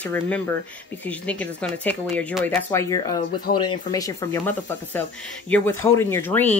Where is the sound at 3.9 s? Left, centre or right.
Centre.